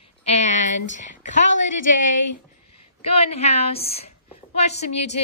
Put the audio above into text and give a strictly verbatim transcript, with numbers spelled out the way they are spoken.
And call it a day. Go in the house, watch some YouTube.